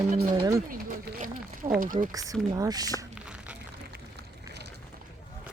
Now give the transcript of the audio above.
Bunların olduğu kısımlar.